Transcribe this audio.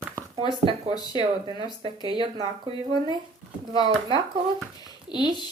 Ось також ще один, ось такий, однакові вони. Два однакових. І